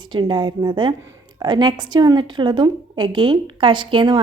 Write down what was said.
വാങ്ങിച്ചിട്ടുണ്ടായിരുന്നത്. Next വന്നിട്ടുള്ളതും again കഷ്കേന്ന്.